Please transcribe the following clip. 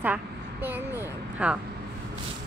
啥？黏黏。好。